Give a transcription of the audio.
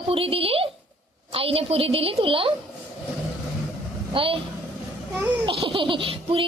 पुरी दिली आईने? पुरी दिली तुला? अय, पुरी.